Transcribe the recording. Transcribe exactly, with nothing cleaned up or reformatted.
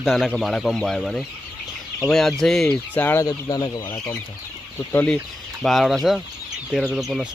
दानाको भाँडा कम भयो भने। अब यहाँ अझै चारवटा जति दानाको भाँडा कम छ। टोटल्ली बाह्रवटा छ, तेह्र चौध पन्ध्र।